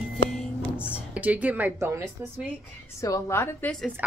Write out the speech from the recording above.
Things. I did get my bonus this week, so a lot of this is